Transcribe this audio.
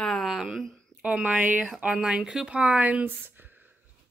All my online coupons.